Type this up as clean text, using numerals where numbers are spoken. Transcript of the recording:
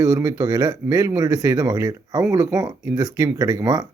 உரிமைத் தொகையில் மேல்முறையீடு செய்த மகளிர் அவங்களுக்கும் இந்த ஸ்கீம் கிடைக்குமா?